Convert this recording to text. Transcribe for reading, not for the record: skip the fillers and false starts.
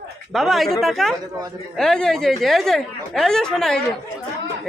বাবা, এই যে টাকা, এই যে, এই যে, এই যে, এই যে, এই যে শোনা, এই যে।